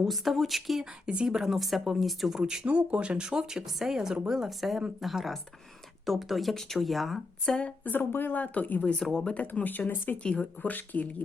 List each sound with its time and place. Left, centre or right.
0.0 s speech: centre
1.0 s speech: centre
2.4 s speech: centre
7.4 s speech: centre
7.9 s speech: left
9.1 s speech: centre
9.4 s speech: left